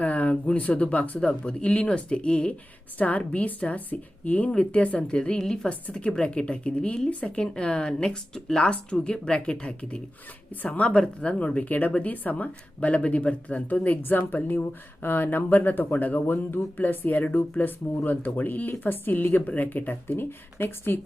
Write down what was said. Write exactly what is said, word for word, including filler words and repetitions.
ಗುಣಿಸೋದು ಭಾಗಿಸೋದು ಆಗ್ಬೋದು. ಇಲ್ಲಿನೂ ಅಷ್ಟೇ, A star B star C. ಏನು ವ್ಯತ್ಯಾಸ ಅಂತ ಹೇಳಿದ್ರೆ, ಇಲ್ಲಿ ಫಸ್ಟ್ದಕ್ಕೆ ಬ್ರ್ಯಾಕೆಟ್ ಹಾಕಿದ್ದೀವಿ, ಇಲ್ಲಿ second next last ಟೂಗೆ bracket ಹಾಕಿದ್ದೀವಿ. ಸಮ ಬರ್ತದ ಅಂತ ನೋಡ್ಬೇಕು. ಎಡಬದಿ ಸಮ ಬಲಬದಿ ಬರ್ತದ ಅಂತ. ಒಂದು ಎಕ್ಸಾಂಪಲ್, ನೀವು ನಂಬರ್ನ ತಗೊಂಡಾಗ ಒಂದು ಪ್ಲಸ್ ಎರಡು ಪ್ಲಸ್ ಮೂರು ಅಂತ ತಗೊಳ್ಳಿ. ಇಲ್ಲಿ ಫಸ್ಟ್ ಇಲ್ಲಿಗೆ ಬ್ರ್ಯಾಕೆಟ್ ಹಾಕ್ತೀನಿ, ನೆಕ್ಸ್ಟ್.